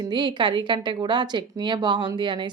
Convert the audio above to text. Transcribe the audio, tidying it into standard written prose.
ఈ కర్రీ కంటే కూడా ఆ చట్నీయే బాగుంది అనేసి.